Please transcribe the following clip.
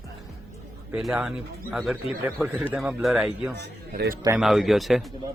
પહેલા આની આગળ ક્લિપ રેકોર્ડ કરી, તેમાં બ્લર આવી ગયો. રેસ્ટ ટાઈમ આવી ગયો છે.